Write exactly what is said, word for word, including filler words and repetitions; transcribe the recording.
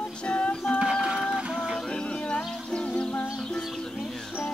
Čia mano gyvenimas.